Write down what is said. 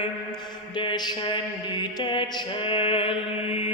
Descendit de caelis.